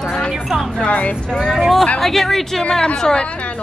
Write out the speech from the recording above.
On your phone, girl. Sorry. Oh, I can't reach you. My arm's short.